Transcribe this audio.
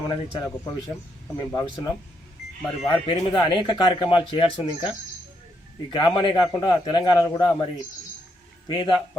అనేది చాలా గొప్ప విషయం మేము భావిస్తున్నాం. మరి వారి పేరు మీద అనేక కార్యక్రమాలు చేయాల్సి ఉంది. ఇంకా ఈ గ్రామానే కాకుండా తెలంగాణలో కూడా మరి పేద